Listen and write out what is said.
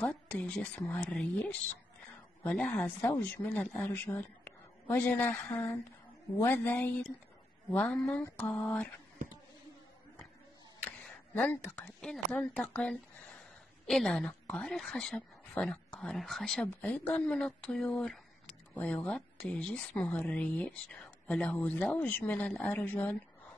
يغطي جسمها الريش، ولها زوج من الأرجل وجناحان وذيل ومنقار. ننتقل إلى نقار الخشب. فنقار الخشب أيضا من الطيور، ويغطي جسمه الريش وله زوج من الأرجل.